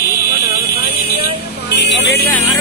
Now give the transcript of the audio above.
तो बैठ गए।